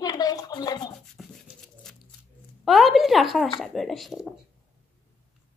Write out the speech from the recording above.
Değiştirmedim. Olabilir arkadaşlar böyle şeyler.